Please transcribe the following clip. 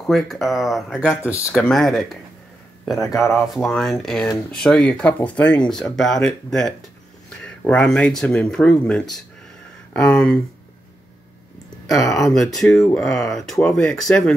Quick, I got the schematic that I got offline and show you a couple things about it that where I made some improvements. On the two 12AX7s,